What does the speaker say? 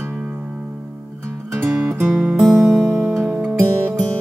(no speech)